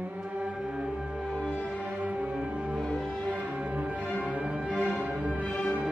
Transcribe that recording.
(no speech)